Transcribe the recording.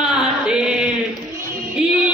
Ate.